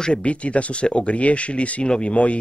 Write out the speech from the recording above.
Može biti da su se ogriješili sinovi moji.